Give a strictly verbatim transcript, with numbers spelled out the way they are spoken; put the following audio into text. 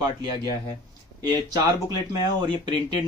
Part लिया गया है। ये चार बुकलेट में है और ये प्रिंटेड।